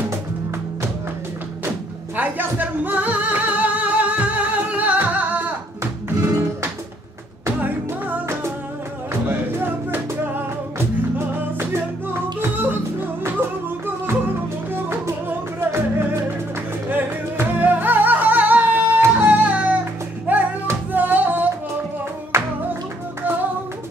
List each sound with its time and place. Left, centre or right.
2.1 s music: right
6.0 s music: right
9.3 s music: right
14.7 s music: right
16.9 s flamenco: right
20.9 s music: right
22.3 s music: right